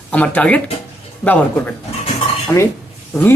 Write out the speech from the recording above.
আমার টার্গেট ব্যবহার করবেন না। আমি রুই।